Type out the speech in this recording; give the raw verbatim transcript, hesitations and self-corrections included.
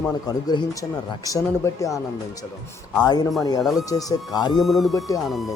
మనకు అనుగ్రహించిన రక్షణను బట్టి ఆనందించడం, ఆయన మన ఎడల చేసే కార్యములను బట్టి ఆనందించడం.